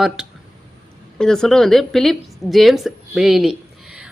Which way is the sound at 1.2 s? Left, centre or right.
Centre.